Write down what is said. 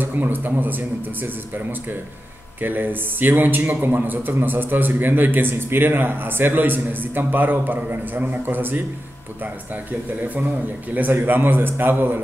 Como lo estamos haciendo. Entonces esperemos que les sirva un chingo como a nosotros nos ha estado sirviendo y que se inspiren a hacerlo, y si necesitan paro para organizar una cosa así, puta, está aquí el teléfono y aquí les ayudamos de staff o de